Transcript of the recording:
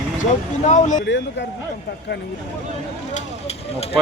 చెప్పినావు ఎందుకు అనిపిస్తాం తక్కువ. 30.